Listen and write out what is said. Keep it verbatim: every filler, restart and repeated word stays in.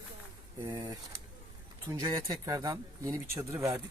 Ee, Tuncay'a tekrardan yeni bir çadırı verdik.